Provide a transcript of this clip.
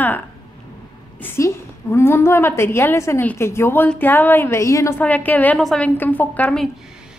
Sí, un mundo de materiales en el que yo volteaba y veía y no sabía qué ver, no sabía en qué enfocarme.